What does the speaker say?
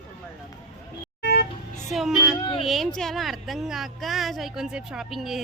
So మాకు ఏం చేయాలో అర్థం కాక సో కొంతసేపు షాపింగ్.